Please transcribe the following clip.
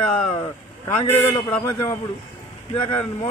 కాంగ్రెస్ ప్రపంచం అప్పుడు.